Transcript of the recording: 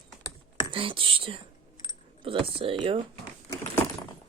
Ne düştü? Bu da sığıyor.